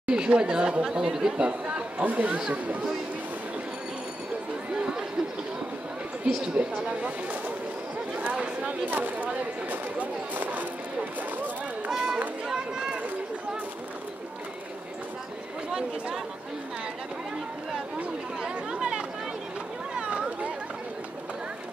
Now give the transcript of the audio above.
Et Johanna vont prendre le départ, engagée sur place. Piste ouverte. Une question.